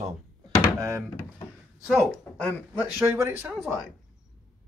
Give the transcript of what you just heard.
Let's show you what it sounds like.